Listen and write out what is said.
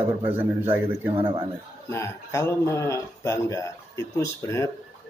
Berbahasa Indonesia gitu gimana, Pak Amir? Nah, kalau bangga itu sebenarnya.